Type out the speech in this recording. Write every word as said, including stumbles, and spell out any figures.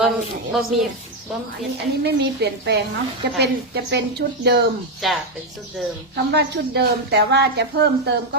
บ่มีบ่ อันนี้อันนี้ไม่มีเปลี่ยนแปลงเนาะจะเป็นจะเป็นชุดเดิม จ้ะเป็นชุดเดิม คำว่าชุดเดิมแต่ว่าจะเพิ่มเติมก็